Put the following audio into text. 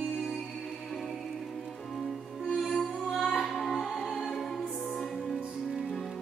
You are heaven sent.